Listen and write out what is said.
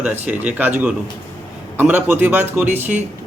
আছে যে কাজগুলো আমরা প্রতিবাদ করেছি।